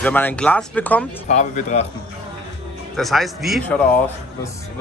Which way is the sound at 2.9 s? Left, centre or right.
Centre.